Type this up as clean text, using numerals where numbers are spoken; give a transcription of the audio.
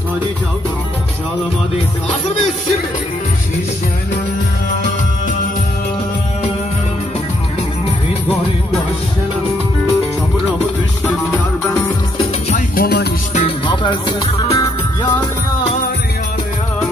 Hadi çal, çalıma değilsin. Hazır mıyız şimdi? Şişeler, ringo ringo şişeler, çamura mı düştün yar bensiz, çay kola içtin habersiz. Yar yar yar yar.